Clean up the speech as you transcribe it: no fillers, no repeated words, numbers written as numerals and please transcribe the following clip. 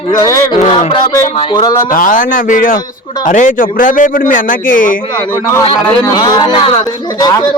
కాదన్న వీడియో. అరే చెప్పురా బే ఇప్పుడు మీ అన్నకి.